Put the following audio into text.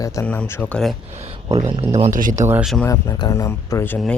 তার নাম সহকারে বলবেন, কিন্তু মন্ত্র সিদ্ধ করার সময় আপনার কারো নাম প্রয়োজন নেই।